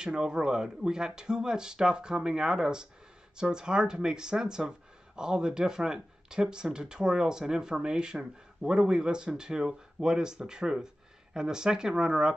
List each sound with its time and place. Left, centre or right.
0.0 s speech: centre